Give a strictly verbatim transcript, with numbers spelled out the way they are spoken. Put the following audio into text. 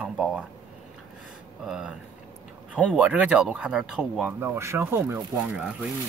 常薄啊。呃，从我这个角度看它是透光，但我身后没有光源，所以你。